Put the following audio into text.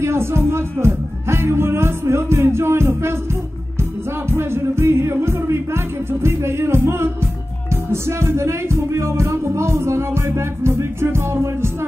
Y'all so much for hanging with us. We hope you're enjoying the festival. It's our pleasure to be here. We're going to be back in Topeka in a month. The 7th and 8th will be over at Uncle Bo's on our way back from a big trip all the way to Sturgis.